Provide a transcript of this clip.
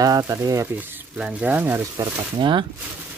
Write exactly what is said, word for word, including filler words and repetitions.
Ya, tadi habis belanja nyari spare partnya.